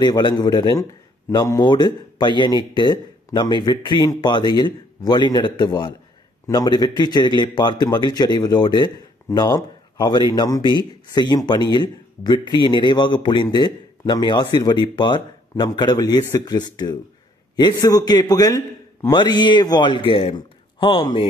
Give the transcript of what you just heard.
வழங்குவதுடன் நம்மோடு பயணித்து நம்மை வெற்றியின் பாதையில் வழிநடத்துவார். நமது வெற்றி செயல்களை பார்த்து மகிழ்ச்சி அடைவதோடு நாம் அவரை நம்பி செய்யும் பணியில் வெற்றியை நிறைவாக பொழிந்து நம்மை ஆசீர்வதிப்பார் நம் கடவுள் இயேசு கிறிஸ்து. இயேசுவுக்கே புகழ், மரியே வாழ்க. ஆமென்.